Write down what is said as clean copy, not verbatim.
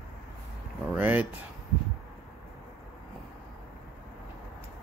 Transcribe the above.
Alright.